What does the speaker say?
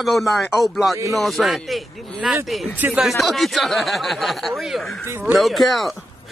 9 O Block, you know what I'm saying? Not that. Not that. For real. No count.